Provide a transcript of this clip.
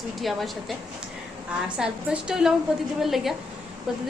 সুইটি আমার সাথে। আর সারপ্রাইজটা হইলো আমার প্রতিদেবের লেগে। প্রতিদেব।